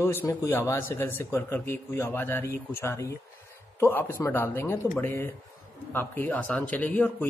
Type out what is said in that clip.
इसमें कोई आवाज़ अगर जैसे कर करके कोई आवाज़ आ रही है, कुछ आ रही है, तो आप इसमें डाल देंगे तो बड़े आपकी आसान चलेगी और कोई।